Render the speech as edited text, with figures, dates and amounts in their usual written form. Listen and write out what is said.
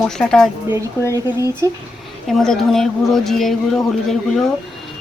মশলাটা রেডি করে রেখে দিয়েছি। এর মধ্যে ধনের গুঁড়ো, জিরের গুঁড়ো, হলুদের গুঁড়ো,